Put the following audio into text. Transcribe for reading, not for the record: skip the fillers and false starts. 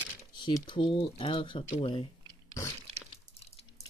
She pulled Alex out the way.